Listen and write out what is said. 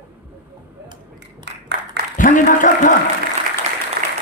Thangwi ma kapkha.